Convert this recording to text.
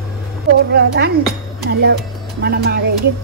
போடுறதுதான் நல்ல மணமாக இருக்கும்.